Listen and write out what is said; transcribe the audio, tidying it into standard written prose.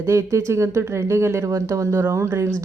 ಇತ್ತೀಚೆಗಂತೂ trending ಅಲ್ಲಿರುವಂಥ ಒಂದು round rings.